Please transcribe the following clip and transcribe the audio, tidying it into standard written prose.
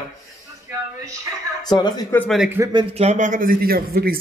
Das glaube ich. So, lass mich kurz mein Equipment klar machen, dass ich dich auch wirklich